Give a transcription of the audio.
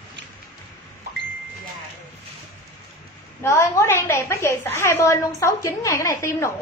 Rồi ngố đen đẹp á chị, xả hai bên luôn, 69 ngàn cái này tim nổ.